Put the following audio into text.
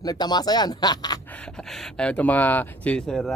Nagtamasa yan. Ayun, itong mga si Sir.